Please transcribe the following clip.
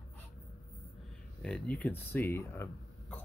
And you can see I'm